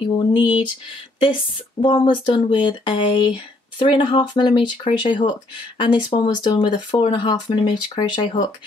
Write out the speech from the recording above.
You will need. This one was done with a 3.5mm crochet hook, and this one was done with a 4.5mm crochet hook.